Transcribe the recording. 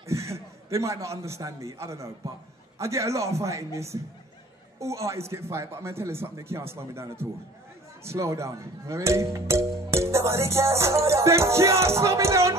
They might not understand me, I don't know, but I get a lot of fight in this. All artists get fight, but I'm gonna tell you something, they can't slow me down at all. Slow down. You ready? Them can't slow me down.